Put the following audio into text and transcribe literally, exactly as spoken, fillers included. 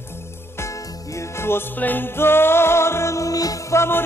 Il tuo splendor mi fa morire.